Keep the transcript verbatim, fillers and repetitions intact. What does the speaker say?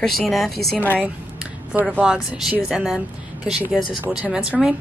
Christina, if you see my Florida vlogs, she was in them because she goes to school ten minutes from me.